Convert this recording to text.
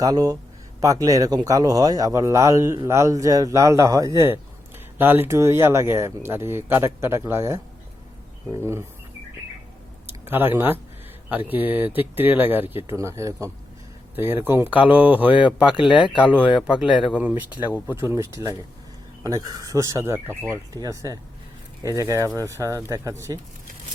কালো পাকলে এরকম কালো হয়, আবার লাল লাল যে লালটা হয়, যে লাল একটু ইয়া লাগে আর কি, কাটাক কাটাক লাগে, কাটাক না আর কি, তিকতিরে লাগে আর কি একটু না এরকম। তো এরকম কালো হয়ে পাকলে এরকম মিষ্টি লাগে, প্রচুর মিষ্টি লাগে, অনেক সুস্বাদু একটা ফল, ঠিক আছে। এই জায়গায় আবার দেখাচ্ছি।